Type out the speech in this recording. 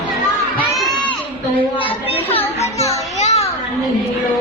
ควายสนามหนึ่งตัวจะได้กินอาหารตัวประมาณ1 กิโล